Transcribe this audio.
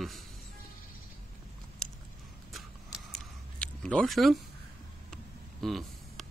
Dolce?